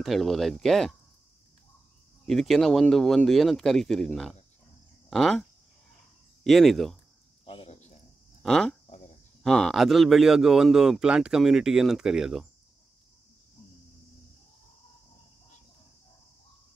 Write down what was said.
ಅಂತ ಹೇಳ್ಬೋದಾ ಇದಕ್ಕೆ? ಇದಕ್ಕೇನೋ ಒಂದು ಒಂದು ಏನಂತ ಕರಿತೀರಿ ಇದನ್ನ? ಹಾಂ, ಏನಿದು? ಹಾಂ ಹಾಂ, ಅದರಲ್ಲಿ ಬೆಳೆಯೋ ಒಂದು ಪ್ಲಾಂಟ್ ಕಮ್ಯುನಿಟಿಗೆ ಏನಂತ ಕರೆಯೋದು?